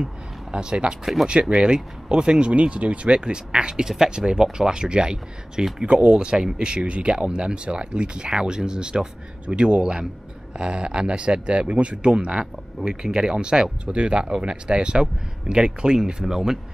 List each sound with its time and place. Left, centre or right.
0.0 s a sound: right
1.4 s speech: right
2.5 s speech: right
3.2 s speech: right
12.8 s speech: right